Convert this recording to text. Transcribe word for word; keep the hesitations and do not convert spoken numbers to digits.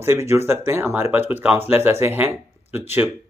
से भी जुड़ सकते हैं। हमारे पास कुछ काउंसलर्स ऐसे हैं, कुछ।